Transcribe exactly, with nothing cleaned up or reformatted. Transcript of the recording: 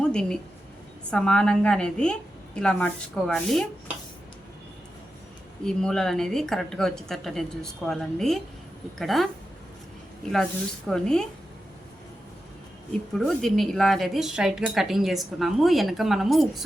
దీన్ని సమానంగా అనేది ఇలా మర్చుకోవాలి. ఈ మూలలు అనేది కరెక్ట్గా వచ్చేటట్టు అనేది చూసుకోవాలండి. ఇక్కడ ఇలా చూసుకొని ఇప్పుడు దీన్ని ఇలా అనేది స్ట్రైట్గా కటింగ్ చేసుకున్నాము. వెనక మనము ఉక్సు.